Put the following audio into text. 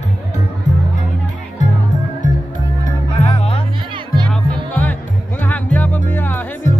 Au kin ꞌcọ ꞌmứng hăng ꞌmía báu ꞌmí, ꞌhế ꞌmí ꞌlụk